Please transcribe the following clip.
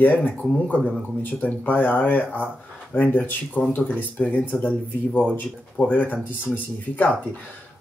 Comunque abbiamo cominciato a imparare a renderci conto che l'esperienza dal vivo oggi può avere tantissimi significati.